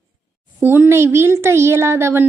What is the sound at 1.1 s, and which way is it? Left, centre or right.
Speech, right.